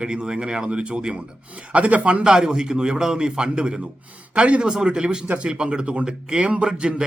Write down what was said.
കഴിയുന്നത് എങ്ങനെയാണെന്നൊരു ചോദ്യമുണ്ട്. അതിന്റെ ഫണ്ട് ആര് വഹിക്കുന്നു? എവിടെ നിന്ന് ഈ ഫണ്ട് വരുന്നു? കഴിഞ്ഞ ദിവസം ഒരു ടെലിവിഷൻ ചർച്ചയിൽ പങ്കെടുത്തുകൊണ്ട് കേംബ്രിഡ്ജിന്റെ